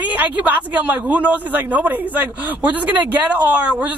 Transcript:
I keep asking him, like, who knows? He's like, nobody. He's like, we're just gonna get our